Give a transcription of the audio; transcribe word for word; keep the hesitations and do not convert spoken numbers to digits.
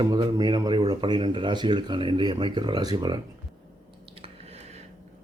முதல் மீனம் வரை உள்ள பனிரெண்டு ராசிகளுக்கான இன்றைய மைக்ரோ ராசி பலன்.